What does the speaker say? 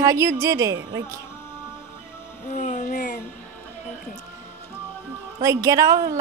How you did it? Like, oh man. Okay. Like, get out of.